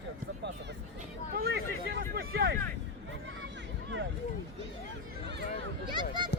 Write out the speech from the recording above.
Запаса. Полишь ще возмущайся!